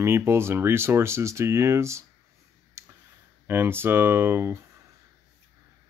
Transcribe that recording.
Meeples and resources to use. And so